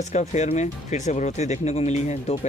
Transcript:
का फेयर में फिर से बढ़ोतरी देखने को मिली है। 2